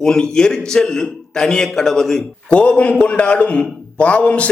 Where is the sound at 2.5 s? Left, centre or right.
Left.